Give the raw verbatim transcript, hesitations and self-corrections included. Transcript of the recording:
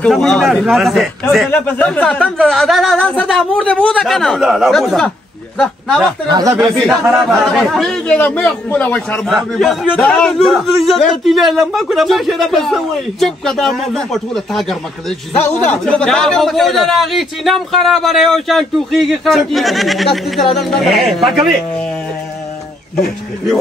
تم تم دا دا دا سر دا مور دې بوزه کنه. دا بوزه. دا نا وخت راځه بیبي خرابه ده. پرېږده دا مې خپله وای شرم. دا لور عزت تیله لمبا کړه مشره بس وای. چپ کړه، دا ما لوبه ټوله تا ګرمه کړې چې دا ودا دا خو بوزه راغی چې نم خرابه ده، یو شان ټوخیږي خلک. دا پکوي.